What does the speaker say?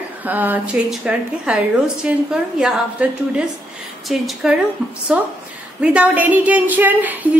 Change करके हर रोज change करो या after 2 days change करो। So without any tension you.